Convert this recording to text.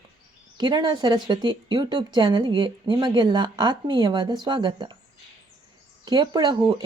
ಕಿರಣ Saraswati YouTube ಚಾನಲ್ಗೆ ನಿಮಗೆಲ್ಲ ಆತ್ಮೀಯವಾದ ಸ್ವಾಗತ. ಕೇಪುಳ ಹೂ.